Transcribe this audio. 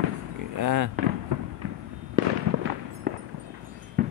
Yeah.